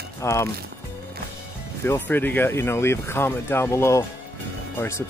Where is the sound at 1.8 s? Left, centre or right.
Left.